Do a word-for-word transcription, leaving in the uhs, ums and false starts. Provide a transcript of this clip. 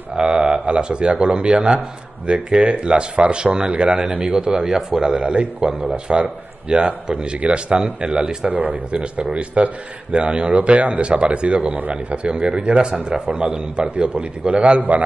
A, a la sociedad colombiana de que las FARC son el gran enemigo todavía fuera de la ley, cuando las FARC ya pues ni siquiera están en la lista de organizaciones terroristas de la Unión Europea, han desaparecido como organización guerrillera, se han transformado en un partido político legal, van a